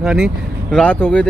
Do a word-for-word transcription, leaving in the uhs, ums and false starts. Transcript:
खानी, रात हो गई।